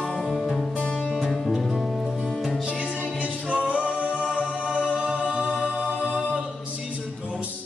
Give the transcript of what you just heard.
She's in control. Sees her ghost.